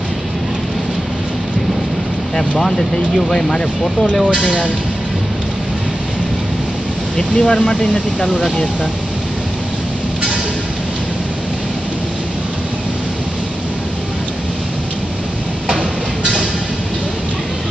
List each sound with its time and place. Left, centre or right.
7.2 s speech: left